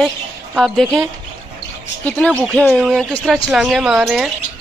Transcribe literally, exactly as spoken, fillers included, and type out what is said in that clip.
आप देखें कितने भूखे हुए हुए हैं, किस तरह छलांगे मार रहे हैं।